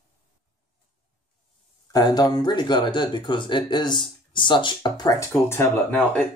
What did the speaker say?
And I'm really glad I did, because it is such a practical tablet. Now, it